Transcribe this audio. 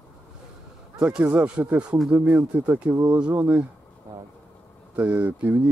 Takie zawsze te fundamenty takie wyłożone. Tak. Te piwnice.